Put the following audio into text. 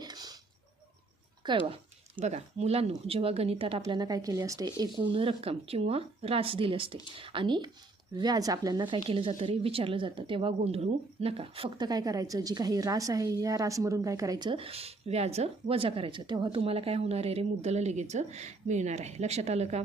कळवा. बघा मुलांनो, जेव्हा गणितात आपल्याला काय केले असते, एकूण रक्कम किंवा रास दिली असते आणि व्याज आपल्याला काय केलं जातं रे, विचारलं जातं, तेव्हा गोंधळू नका. फक्त काय करायचं, जी काही रास आहे या रासमधून काय करायचं, व्याज वजा करायचं. तेव्हा तुम्हाला काय होणार आहे रे, मुद्दल लगेच मिळणार आहे. लक्षात आलं का?